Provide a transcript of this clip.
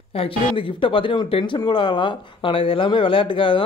Actually இந்த கிஃப்ட்டை பார்த்துட்டு அவங்க டென்ஷன் கூட ஆகலாம். ஆனால் இது எல்லாமே விளையாட்டுக்காக தான்.